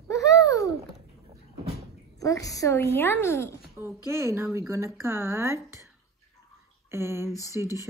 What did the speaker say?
Woohoo! Looks so yummy. Okay, now we're gonna cut and Sridisha